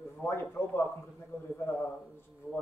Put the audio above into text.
Wywołanie probe'a konkretnego drivera, wywołanie.